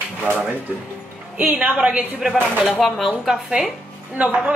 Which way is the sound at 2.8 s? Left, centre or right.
Centre.